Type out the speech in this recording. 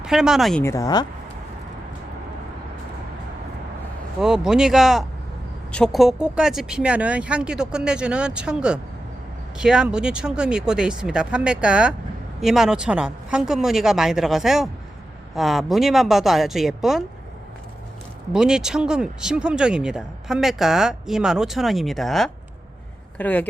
80,000원입니다. 무늬가 좋고 꽃까지 피면은 향기도 끝내주는 천금, 귀한 무늬 천금이 입고되어 있습니다. 판매가 25,000원. 황금 무늬가 많이 들어가서요. 무늬만 봐도 아주 예쁜 무늬 천금 신품종입니다. 판매가 25,000원입니다. 그리고 여기